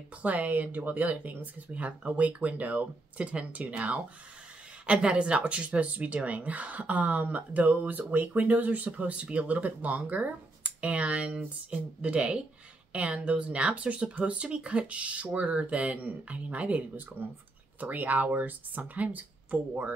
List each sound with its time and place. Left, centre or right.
0.2 s speech: right